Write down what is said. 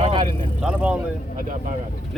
చాలా బాగుంది. అది బాగా.